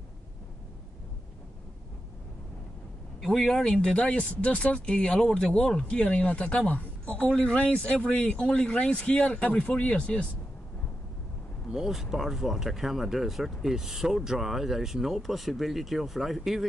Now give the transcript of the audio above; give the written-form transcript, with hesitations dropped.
We are in the driest desert all over the world here in Atacama. Only rains here every 4 years, yes. Most part of Atacama Desert is so dry there is no possibility of life even.